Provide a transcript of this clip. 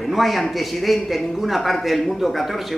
No hay antecedente en ninguna parte del mundo 14.